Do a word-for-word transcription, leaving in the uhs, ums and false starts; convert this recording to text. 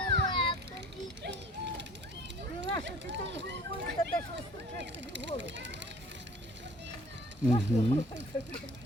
Ну, нащо ти тою головою та те, що стучиш собі голову? Угу.